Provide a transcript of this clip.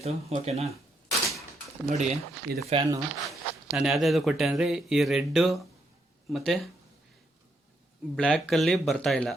ಓಕೆನಾ? ನೋಡಿ, ಇದು ಫ್ಯಾನು ನಾನು ಯಾವ್ದ್ಯಾವುದು ಕೊಟ್ಟೆ ಅಂದರೆ ಈ ರೆಡ್ಡು ಮತ್ತು ಬ್ಲ್ಯಾಕಲ್ಲಿ ಬರ್ತಾಯಿಲ್ಲ.